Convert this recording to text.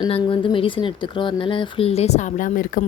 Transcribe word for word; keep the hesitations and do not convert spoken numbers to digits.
நாங்கள் வந்து மெடிசன் எடுத்துக்கிறோம், அதனால ஃபுல் டே சாப்பிடாம இருக்க.